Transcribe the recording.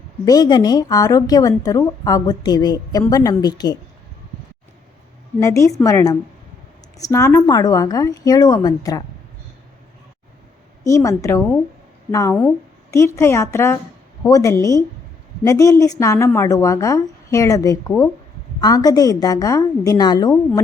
ಬೇಗನೆ ಆರೋಗ್ಯವಂತರು ಆಗುತ್ತೇವೆ ಎಂಬ ನಂಬಿಕೆ. ನದಿ ಸ್ಮರಣಂ, ಸ್ನಾನ ಮಾಡುವಾಗ ಹೇಳುವ ಮಂತ್ರ. ಈ ಮಂತ್ರವು ನಾವು ತೀರ್ಥಯಾತ್ರಾ ಹೋದಲ್ಲಿ ನದಿಯಲ್ಲಿ ಸ್ನಾನ ಮಾಡುವಾಗ ಹೇಳಬೇಕು. ಆಗದೇ ಇದ್ದಾಗ ದಿನಾಲೂ.